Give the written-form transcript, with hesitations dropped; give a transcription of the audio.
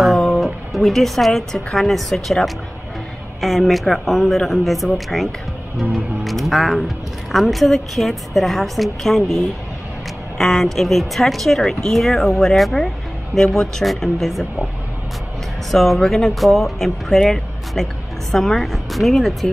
So we decided to kind of switch it up and make our own little invisible prank. I'm gonna tell the kids that I have some candy, and if they touch it or eat it or whatever, they will turn invisible. So we're gonna go and put it like somewhere, maybe in the table.